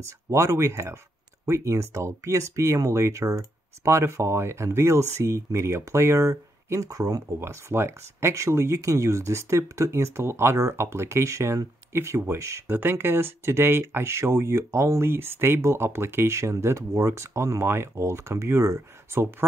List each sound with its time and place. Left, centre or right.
0.0 s speech: right
7.3 s speech: right
12.6 s speech: right